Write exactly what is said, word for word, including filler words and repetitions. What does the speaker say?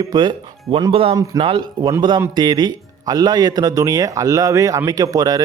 ஒன்பதாம் நாள் ஒன்பதாம் தேதி அல்லாஹ் ஏற்றின துணியை அல்லாவே அமைக்க போகிறாரு.